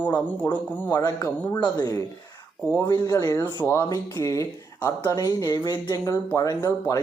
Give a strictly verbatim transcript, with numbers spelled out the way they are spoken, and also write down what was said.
மூலம் கொடுக்கும் வழக்கம் உள்ளது. கோவில்களில் சுவாமிக்கு அத்தனை நைவேத்தியங்கள், பழங்கள் படை.